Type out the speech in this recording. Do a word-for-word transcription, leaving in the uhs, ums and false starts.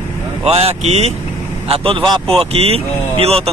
Vai aqui, a todo vapor aqui, pilotando.